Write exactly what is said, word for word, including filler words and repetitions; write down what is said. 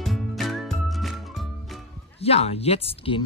Ja, jetzt gehen